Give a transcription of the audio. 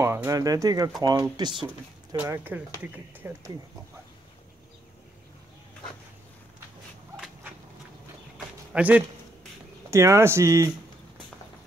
咱来这个看有必须，就来去这个贴顶。啊，这埕是。